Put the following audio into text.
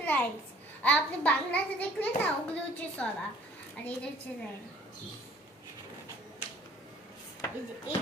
Rhymes. আর আপনি বাংলাতে দেখলেন না, ওগুলো হচ্ছে সরা, আর এটা হচ্ছে রাইম। এই।